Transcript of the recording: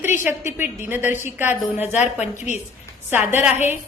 शक्तीपीठ दिनदर्शिका 2025 सादर आहे.